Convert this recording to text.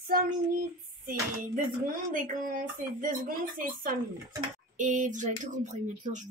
5 minutes, c'est 2 secondes. Et quand c'est 2 secondes, c'est 5 minutes. Et vous avez tout compris. Maintenant, je